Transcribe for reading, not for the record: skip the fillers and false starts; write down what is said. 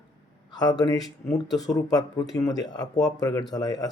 हा गणेश मूर्त स्वरूपात पृथ्वीमध्ये आपोआप प्रगट झाला आहे.